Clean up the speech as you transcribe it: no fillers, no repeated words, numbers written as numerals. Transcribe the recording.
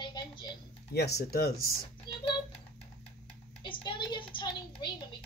Same engine. Yes, it does. No, but it's barely ever turning green when we